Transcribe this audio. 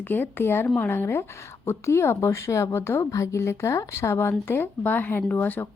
ᱜᱮ ᱛᱮᱭᱟᱨ ᱢᱟᱲᱟᱝ ᱨᱮ ᱚᱛᱤ ᱚᱵᱚᱥᱥᱳᱭ ᱟᱵᱚ ᱫᱚ ᱵᱷᱟᱹᱜᱤ ᱞᱮᱠᱟ ᱥᱟᱵᱟᱱ ᱛᱮ ᱵᱟ ᱦᱮᱱᱰ ᱣᱟᱥ᱾